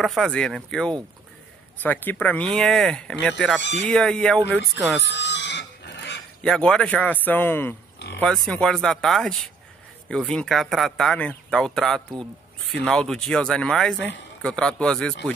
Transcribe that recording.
pra fazer, né? Porque isso aqui pra mim é minha terapia e é o meu descanso. E agora já são quase 5 horas da tarde. Eu vim cá tratar, né? Dar o trato final do dia aos animais, né? Porque eu trato duas vezes por